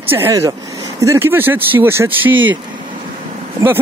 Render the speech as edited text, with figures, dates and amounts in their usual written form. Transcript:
حتى حاجة. إذا كيفاش هادشي؟ واش هادشي ما؟